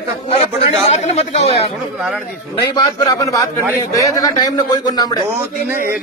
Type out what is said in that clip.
अरे पुरानी बात ने मत कहो यार। सुनो नारायण जी, सुनो। नई बात पर अपन बात करनी है। गया जगह टाइम ने कोई को ना पड़े। 2 दिन एक।